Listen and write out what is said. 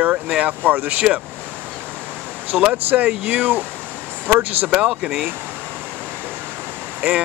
In the aft part of the ship. So let's say you purchase a balcony and